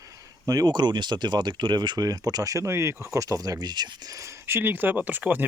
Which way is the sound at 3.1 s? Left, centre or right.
Right.